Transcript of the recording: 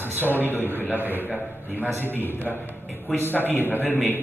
Solido in quella teca, rimase pietra, e questa pietra per me